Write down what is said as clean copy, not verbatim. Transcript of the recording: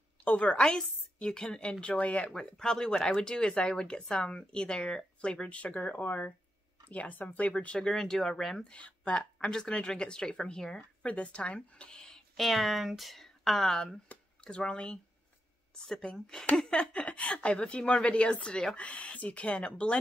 Over ice. You can enjoy it with, probably what I would do is I would get some either flavored sugar or, yeah, some flavored sugar and do a rim. But I'm just going to drink it straight from here for this time. And because we're only sipping. I have a few more videos to do. So you can blend.